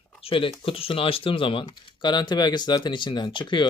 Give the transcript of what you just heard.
Şöyle kutusunu açtığım zaman garanti belgesi zaten içinden çıkıyor.